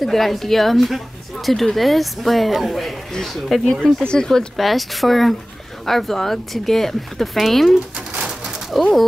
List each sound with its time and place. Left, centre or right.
0.0 s speech: centre
3.1 s speech: centre
4.6 s speech: centre
8.3 s bird: centre